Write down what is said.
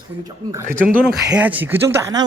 손이 조금 가. 그 정도는 가야지. 그 정도 안 하면.